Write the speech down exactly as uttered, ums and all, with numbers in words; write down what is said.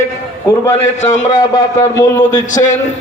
কুরবানির চামড়া বা তার মূল্য দিচ্ছেন।